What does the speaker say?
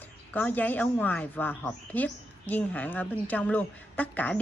Có giấy ở ngoài và hộp thiếc zin hãng ở bên trong luôn. Tất cả.